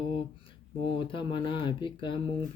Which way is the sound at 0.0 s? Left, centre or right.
Left.